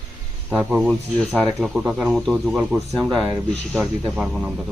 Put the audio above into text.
তারপর বলছি যে স্যার 1 লক্ষ টাকার মতো জোগাড় করছি আমরা, এর বেশি তো আর দিতে পারবো না, আমরা তো।